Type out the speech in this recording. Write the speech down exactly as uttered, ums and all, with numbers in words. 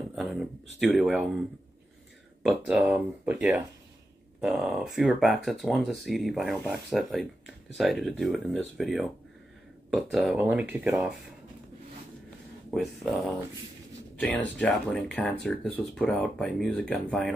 On a studio album. But, um, but yeah, uh, fewer box sets. One's a C D vinyl box set. I decided to do it in this video. But, uh, well, let me kick it off with uh, Janis Joplin in Concert. This was put out by Music on Vinyl.